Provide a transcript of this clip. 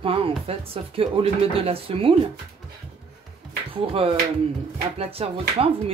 Pain en fait, sauf que au lieu de mettre de la semoule pour aplatir votre pain, vous